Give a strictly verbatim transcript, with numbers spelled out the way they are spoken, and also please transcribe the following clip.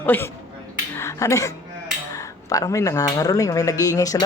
Uy, ano? Parang may nangangaroling, may nag-iingay sa loob.